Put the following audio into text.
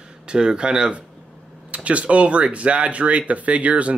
to kind of just over exaggerate the figures.